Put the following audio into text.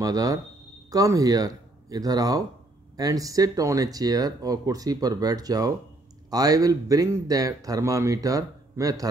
Mother, come here, इधर आओ, and sit on a chair, और कुर्सी पर बैठ जाओ। I will bring the thermometer, मैं।